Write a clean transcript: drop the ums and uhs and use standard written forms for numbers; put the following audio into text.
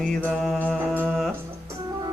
Vida.